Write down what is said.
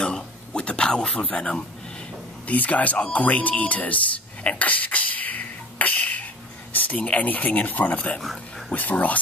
With the powerful venom, these guys are great eaters and sting anything in front of them with ferocity.